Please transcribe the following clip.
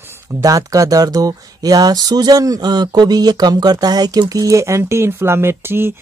दांत का दर्द हो या सूजन को भी ये कम करता है, क्योंकि ये एंटी इन्फ्लामेटरी।